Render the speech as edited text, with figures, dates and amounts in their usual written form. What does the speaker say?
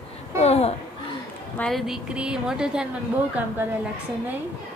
ઓહો, મારી દીકરી મોટી થઈને મને બહુ કામ કરવા લાગશે નહીં?